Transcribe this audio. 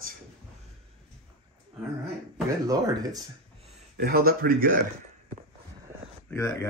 All right, good Lord, it held up pretty good. Look at that guy.